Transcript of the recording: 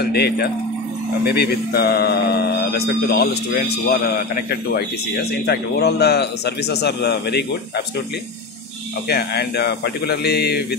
Date, maybe with respect to all the students who are connected to ITCS. In fact, overall the services are very good, absolutely. Okay, and particularly with